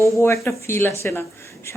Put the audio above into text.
বউ একটা ফিল আসে না।